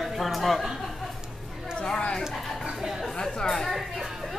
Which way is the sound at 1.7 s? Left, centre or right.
Left.